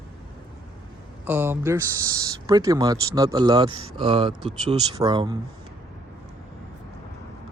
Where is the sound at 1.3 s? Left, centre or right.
Centre.